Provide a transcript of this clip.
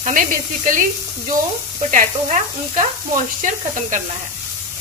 हमें बेसिकली जो पोटैटो है उनका मॉइस्चर खत्म करना है।